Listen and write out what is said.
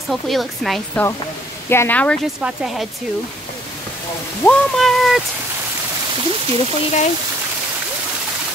Hopefully it looks nice. So yeah, now we're just about to head to Walmart. Isn't this beautiful, you guys?